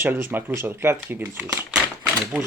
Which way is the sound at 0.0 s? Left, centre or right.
Right.